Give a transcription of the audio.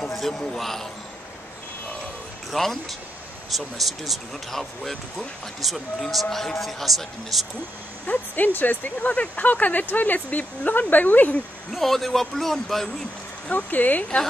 Of them were drowned, so my students do not have where to go, and this one brings a health hazard in the school. That's interesting. How can the toilets be blown by wind? No, they were blown by wind. Okay. Yeah.